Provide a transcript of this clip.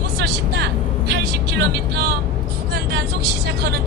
헛설 시다 80km 구간 단속 시작하는.